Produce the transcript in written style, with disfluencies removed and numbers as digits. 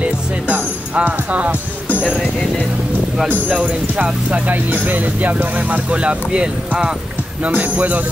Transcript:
Z, A, R, L, Ralph Lauren, Chaps, acá hay nivel, el diablo me marcó la piel, ah, no me puedo.